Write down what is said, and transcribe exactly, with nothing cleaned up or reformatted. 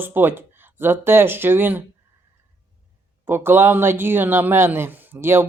Господь, за те, що Він поклав надію на мене. Я.